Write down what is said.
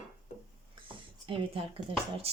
Evet arkadaşlar.